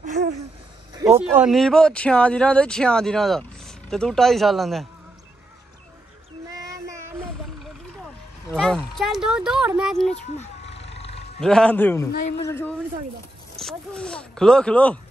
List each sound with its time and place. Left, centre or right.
0.0 s a sound: right
0.9 s speech: centre
6.5 s child singing: centre
8.0 s speech: centre
10.1 s cat: left
11.4 s a man's voice: centre